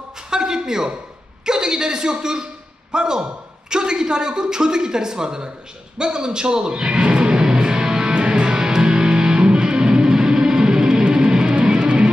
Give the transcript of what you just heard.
Fark etmiyor. Kötü gitarist yoktur. Pardon. Kötü gitar yoktur, kötü gitarist vardır arkadaşlar. Bakalım çalalım.